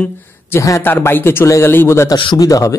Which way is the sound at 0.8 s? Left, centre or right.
Left.